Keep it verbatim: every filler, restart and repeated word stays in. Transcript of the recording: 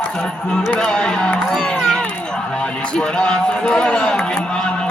सद्गुरुरायासी झाली स्वरा सरोवरा विमान.